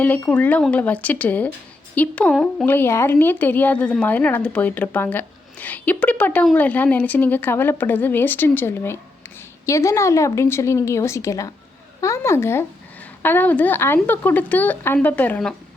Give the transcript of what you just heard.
நிலைக்கு உள்ளே உங்களை வச்சுட்டு இப்போ உங்களை யாருன்னே தெரியாதது மாதிரி நடந்து போயிட்டுருப்பாங்க. இப்படிப்பட்டவங்களெல்லாம் நினச்சி நீங்கள் கவலைப்படுறது வேஸ்ட்டுன்னு சொல்லுவேன். எதனால் அப்படின்னு சொல்லி நீங்கள் யோசிக்கலாம். ஆமாங்க, அதாவது அன்பை கொடுத்து அன்பை பெறணும்.